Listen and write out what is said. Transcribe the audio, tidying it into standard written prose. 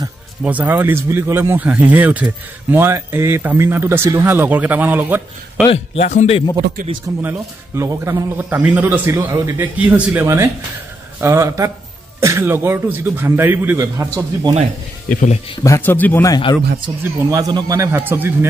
বজাৰৰ লিষ্ট বুলি ক'লে মোৰ হাঁহিহে উঠে। মই এই তামিলনাডুত আছিলোঁ হা, লগৰ কেইটামানৰ লগত। ঐ ৰাখোন দেই, মই পটককৈ লিষ্টখন বনাই লওঁ। লগৰ কেইটামানৰ লগত তামিলনাডুত আছিলোঁ আৰু তেতিয়া কি হৈছিলে মানে, তাত লগৰটো যিটো ভাণ্ডাৰী বুলি কয়, ভাত চব্জি বনায়, এইফালে ভাত চব্জি বনায় আৰু ভাত চব্জি বনোৱাজনক মানে ভাত চব্জি ধুনীয়া।